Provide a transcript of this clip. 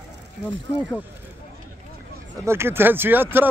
مدكوكه. أنا كنت هز فيها التراب.